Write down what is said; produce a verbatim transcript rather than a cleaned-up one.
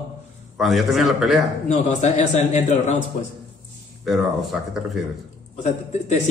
Cuando ya termina la pelea. No, cuando está, o sea, entre los rounds, pues. Pero, o sea, ¿a qué te refieres? O sea, te, te.